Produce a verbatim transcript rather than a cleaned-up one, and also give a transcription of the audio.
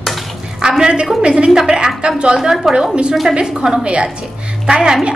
আপনারা দেখুন, মেজারিং কাপের এক কাপ জল দেওয়ার পরেও মিশ্রণটা বেশ ঘন হয়ে আছে, তাই আমি